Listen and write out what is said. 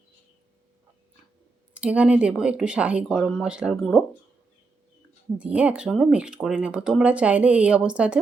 এখানে দেব একটু শাহি গরম মশলার গুঁড়ো, দিয়ে একসঙ্গে মিক্সড করে নেব। তোমরা চাইলে এই অবস্থাতে।